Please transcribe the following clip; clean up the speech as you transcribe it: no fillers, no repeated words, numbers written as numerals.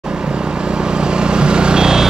(no speech)